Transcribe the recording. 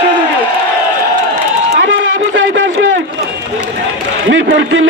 আবার আবু সাইদ আসবে মিরপুর।